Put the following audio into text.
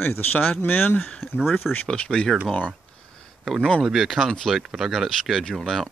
Hey, the siding men and the roofer are supposed to be here tomorrow. That would normally be a conflict, but I've got it scheduled out.